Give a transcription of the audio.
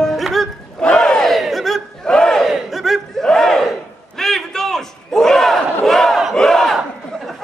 Hip, hip. Hip, hip. Hip, hip. Leve Toos! Hoera, hoera, hoera!